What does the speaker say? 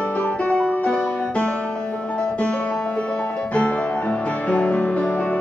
(no speech)